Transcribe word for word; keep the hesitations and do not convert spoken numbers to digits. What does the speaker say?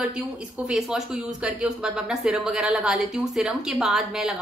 करती हूँ इसको फेस वॉश को यूज करके, उसके बाद मैं अपना सिरम वगैरह लगा लेती हूँ। सिरम के बाद मैं लगा।